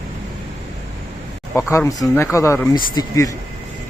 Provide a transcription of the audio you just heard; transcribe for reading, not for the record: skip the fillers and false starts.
Bakar mısınız ne kadar mistik bir